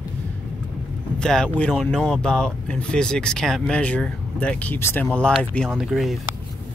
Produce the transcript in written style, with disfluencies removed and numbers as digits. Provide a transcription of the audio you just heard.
that we don't know about and physics can't measure that keeps them alive beyond the grave.